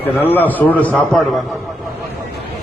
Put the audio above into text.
நல்லா சூடு சாப்பாடு வாங்க.